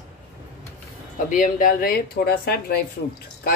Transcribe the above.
अभी हम डाल रहे हैं थोड़ा सा ड्राई फ्रूट।